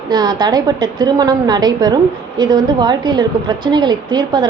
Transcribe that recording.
தடைப்பட்ட திருமணம் நடைபெறும். இது வந்து வாழ்க்கையில் இருக்கும் பிரச்சனைகளை தீர்ப்பதற்கு.